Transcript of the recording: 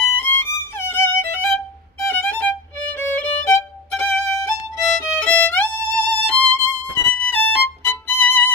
(no speech)